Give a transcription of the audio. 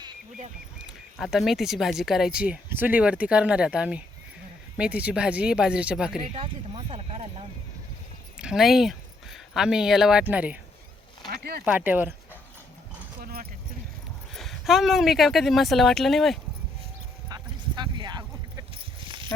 आता मेथीची भाजी करायची आहे. चुलीवरती करणार आहे आता आम्ही मेथीची भाजी, बाजरीच्या भाकरी. मसाला काढायला लावून. नाही, आम्ही याला वाटणार आहे पाट्यावर. हा, मग मी काय कधी मसाला वाटला नाही वय.